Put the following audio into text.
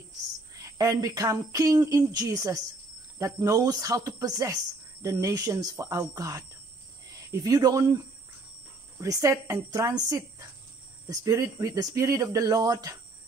And become king in Jesus that knows how to possess the nations for our God. If you don't reset and transit the spirit with the Spirit of the Lord,